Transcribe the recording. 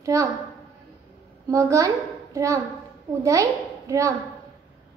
રમ, મગન રમ, ઉદય રમ.